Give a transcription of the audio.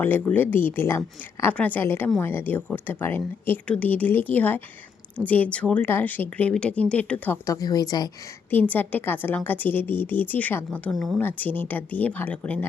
জলে গুলে দিয়ে দিলাম। আপনারা চাইলে এটা ময়দা দিয়েও করতে পারেন। একটু দিয়ে দিলে কি হয় যে ঝোলটা, সেই গ্রেভিটা কিন্তু একটু থকথকে হয়ে যায়। 3-4টে কাঁচা লঙ্কা চিড়ে দিয়ে দিয়েছি, স্বাদ মতো নুন আর চিনিটা দিয়ে ভালো করে।